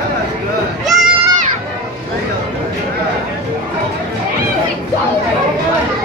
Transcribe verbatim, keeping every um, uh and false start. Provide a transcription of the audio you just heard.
Yeah!